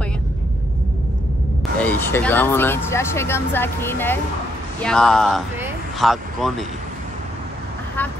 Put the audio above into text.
E aí, chegamos, né? Seguinte, já chegamos aqui, né? E na agora vamos ver Hakone.